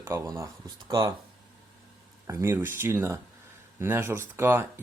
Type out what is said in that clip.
Така вона хрустка, в міру щільна, не жорстка.